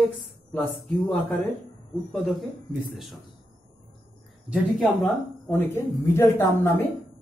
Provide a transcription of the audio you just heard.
X plus Q আকারের উৎপাদকে বিশ্লেষণ, যেটিকে আমরা অনেকে মিডল টার্ম নামে।